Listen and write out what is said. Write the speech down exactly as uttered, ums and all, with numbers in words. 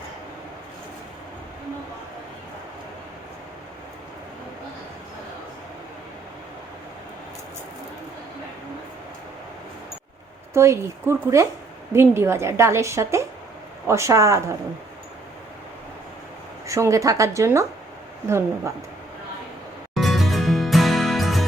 তৈরি কুরকুরে ভিন্ডি ভাজা ডালের সাথে অসাধারণ। সঙ্গে থাকার জন্য ধন্যবাদ।